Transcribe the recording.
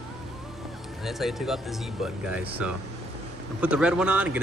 And that's how you take off the Z button, guys. So I put the red one on and get